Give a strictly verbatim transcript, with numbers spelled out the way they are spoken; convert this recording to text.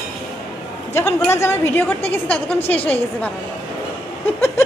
যখন গোলাপ জামের ভিডিও করতে গেছি ততক্ষণ শেষ হয়ে গেছে বানানো।